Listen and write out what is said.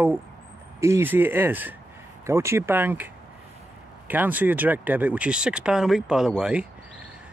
Easy it is. Go to your bank, cancel your direct debit, which is £6 a week, by the way.